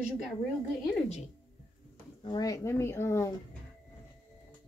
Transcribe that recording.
You got real good energy. All right, let me.